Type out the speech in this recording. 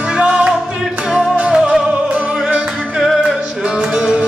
We don't need no education.